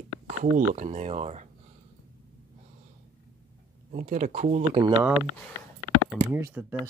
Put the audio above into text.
Cool looking they are. Ain't that a cool looking knob? And here's the best.